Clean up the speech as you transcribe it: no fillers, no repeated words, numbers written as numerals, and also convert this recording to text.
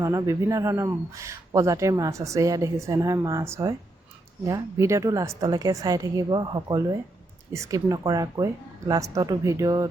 বিভিন্ন ধৰণৰ প্ৰজাতিৰ মাছ আছে। এয়া দেখিছে নহয়, মাছ হয়। এয়া ভিডিঅ'টো লাষ্টলৈকে চাই থাকিব সকলোৱে, স্কিপ নকৰাকৈ। লাষ্টতো ভিডিঅ'।